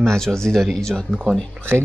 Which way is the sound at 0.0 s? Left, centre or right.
Centre.